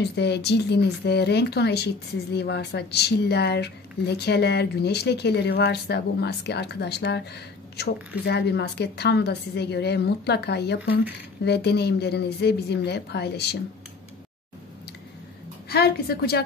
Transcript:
Cildinizde renk tonu eşitsizliği varsa, çiller, lekeler, güneş lekeleri varsa bu maske arkadaşlar çok güzel bir maske. Tam da size göre, mutlaka yapın ve deneyimlerinizi bizimle paylaşın. Herkese kucak